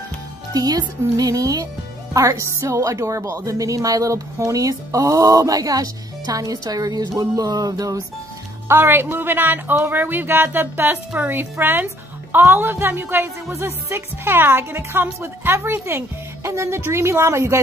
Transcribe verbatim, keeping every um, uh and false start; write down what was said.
These mini are so adorable. The mini My Little Ponies. Oh my gosh. Tanya's Toy Reviews would love those. All right, moving on over. We've got the Best Furry Friends. All of them, you guys. It was a six pack and it comes with everything. And then the Dreamy Llama, you guys.